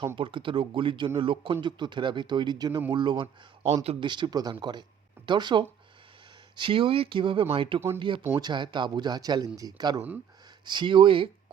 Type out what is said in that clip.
সম্পর্কিত রোগগুলির জন্য লক্ষণযুক্ত থেরাপি তৈরির জন্য মূল্যবান অন্তর্দৃষ্টি প্রদান করে। দর্শক, সিওএ কীভাবে মাইটোকন্ড্রিয়া পৌঁছায় তা বোঝা চ্যালেঞ্জিং, কারণ সিওএ।